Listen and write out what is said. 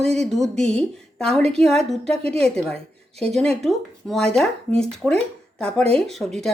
যদি দুধ দিই তাহলে কি হয়, দুধটা কেটে যেতে পারে, সেই জন্য একটু ময়দা মিক্সড করে তারপরে সবজিটা।